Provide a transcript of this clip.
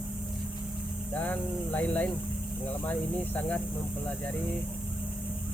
Dan lain-lain. Pengalaman ini sangat mempelajari.